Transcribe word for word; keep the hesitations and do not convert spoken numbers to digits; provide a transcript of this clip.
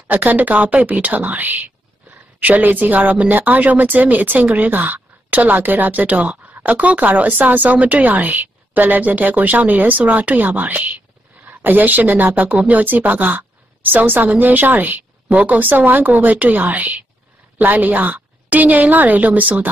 အခန်းတံခါးပိတ်ပြီးထွက်လာတယ်။ရွက်လှေကြီးကတော့မနက်အာရုဏ်မကျင်းမီအချိန်ကတည်းကထွက်လာခဲ့တာဖြစ်တော့အခုကတော့အစအဆုံးမတွေ့ရတဲ့ပင်လယ်ပြင်ထဲကိုရောက်နေတယ်ဆိုတာတွေ့ရပါတယ်။အရပ်ရှစ်မျက်နှာဘက်ကိုမျှော်ကြည့်ပါကစုံစမမြင်ရတဲ့မိုးကုပ်စက်ဝိုင်းကိုပဲတွေ့ရတယ်။လှိုင်းလေကတည်ငြိမ်လှတယ်လို့မဆို။